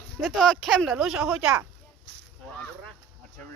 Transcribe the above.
Neb tuaj camp ntawm lub zos hu cas?